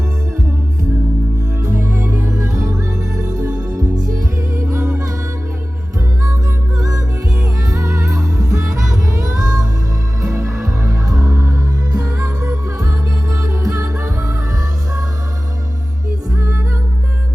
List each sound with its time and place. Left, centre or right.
1.6 s music: right
6.7 s music: right
11.3 s music: right
11.9 s music: right
12.1 s music: right
16.3 s music: right